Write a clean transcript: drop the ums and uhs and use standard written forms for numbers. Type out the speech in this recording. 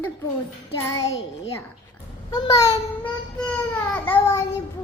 അമ്മ. എന്നത്തെ.